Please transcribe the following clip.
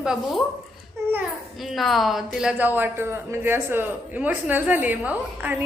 बाबू ना, तिला जाऊ वाट, म्हणजे असं इमोशनल झाली मग आणि.